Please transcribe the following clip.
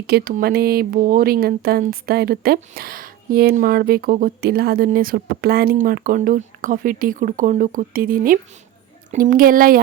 ತುಂಬಾ ಬೋರಿಂಗ್ ಅಂತ ಅನಿಸ್ತಾ ಇರುತ್ತೆ. ಏನು ಮಾಡಬೇಕೋ ಗೊತ್ತಿಲ್ಲ. ಅದನ್ನೇ ಸ್ವಲ್ಪ ಪ್ಲ್ಯಾನಿಂಗ್ ಮಾಡಿಕೊಂಡು ಕಾಫಿ ಟೀ ಕುಡ್ಕೊಂಡು ಕೂತಿದ್ದೀನಿ. ನಿಮಗೆಲ್ಲ.